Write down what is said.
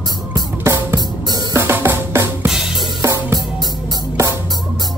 (no speech)